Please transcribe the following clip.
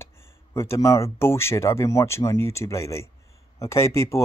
with the amount of bullshit I've been watching on YouTube lately. Okay, people,